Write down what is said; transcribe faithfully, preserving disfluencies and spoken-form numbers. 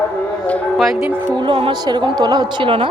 কয়েকদিন ফুলও আমার সেরকম তোলা হচ্ছিল না।